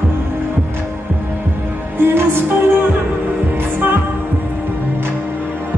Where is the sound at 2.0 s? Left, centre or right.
Right.